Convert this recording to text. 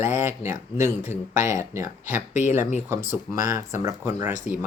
แรกเนี่ย1ถึง8เนี่ย happy และมีความสุขมากสำหรับคนราศี